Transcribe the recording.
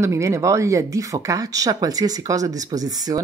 Mi viene voglia di focaccia, qualsiasi cosa a disposizione.